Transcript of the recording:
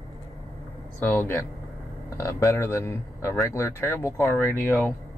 So again, better than a regular terrible car radio.